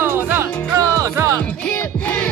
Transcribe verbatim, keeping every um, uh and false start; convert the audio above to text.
로자 로자.